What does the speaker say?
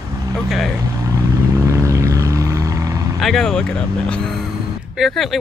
Okay. I gotta look it up now. We are currently